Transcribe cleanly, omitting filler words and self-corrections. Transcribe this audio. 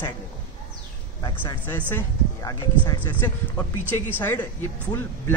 Side देखो, back side से ऐसे, ये आगे की साइड से ऐसे, और पीछे की साइड ये फुल।